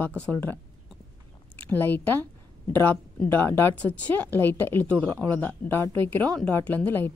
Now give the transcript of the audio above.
பார்க்க சொல்கிறேன். லைட்டாக டாட்ஸ் வச்சு லைட்டாக இழுத்து விட்றோம், அவ்வளோதான். டாட் வைக்கிறோம், டாட்லேருந்து லைட்டாக.